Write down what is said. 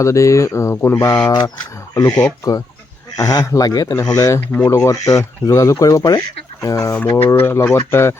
যদি কোনোবা লোকক হাঁহ লাগে, তেনেহ'লে মোৰ লগত যোগাযোগ কৰিব পাৰে। মোৰ লগত।